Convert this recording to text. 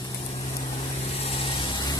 (no speech)